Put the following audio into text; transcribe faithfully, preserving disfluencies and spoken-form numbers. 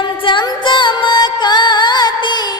चम चमकती.